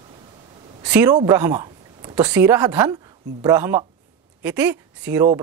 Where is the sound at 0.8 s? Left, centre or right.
Centre.